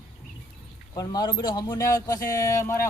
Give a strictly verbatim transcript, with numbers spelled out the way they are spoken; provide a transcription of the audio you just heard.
પણ મારો બેટો હમું ના આવે પછી મારે.